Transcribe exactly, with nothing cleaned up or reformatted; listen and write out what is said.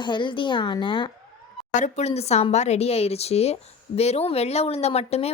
ஹெல்த்தியான கருப்புளுந்து சாம்பார் ரெடி ஆயிருச்சு. வெறும் வெள்ளை உளுந்தை மட்டுமே.